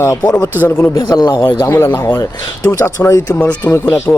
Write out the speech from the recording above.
পরবর্তী যেন কোনো ভেজাল না হয়, ঝামেলা না হয়। তুমি চাচ্ছ না এই মানুষ তুমি কোনো একটা।